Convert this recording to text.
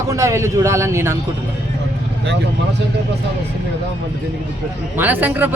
తప్పకుండా వెళ్ళి చూడాలని నేను అనుకుంటున్నాను. మన శంకర ప్రసాద్ వస్తుంది కదా, మళ్ళీ దీనికి మనశంకర.